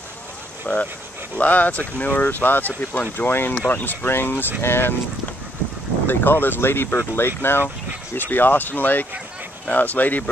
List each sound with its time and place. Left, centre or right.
0.7 s speech: left
1.4 s speech: left
6.0 s speech: left